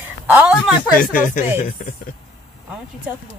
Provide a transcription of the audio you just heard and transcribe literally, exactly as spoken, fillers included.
All in my personal space. Why don't you tell people?